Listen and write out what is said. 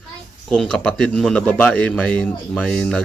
Kung kapatid mo na babae may